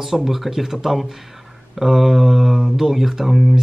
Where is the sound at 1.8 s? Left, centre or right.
Centre.